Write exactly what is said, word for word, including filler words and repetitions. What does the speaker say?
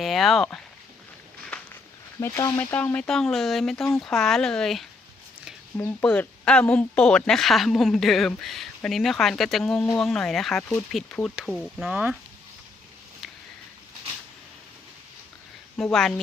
แล้ว ไม่ต้องไม่ต้องไม่ต้องเลย ไม่ต้องคว้าเลย มุมเปิดเออมุมโปรดนะคะ มุมเดิม วันนี้แม่ควานก็จะง่วงๆหน่อยนะคะ พูดผิดพูดถูกเนาะ เมื่อวาน